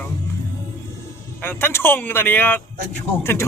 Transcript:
ท่านชงตอนนี้ก็ ท่านชง ท่านช